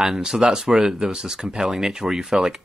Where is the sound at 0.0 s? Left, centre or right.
Centre.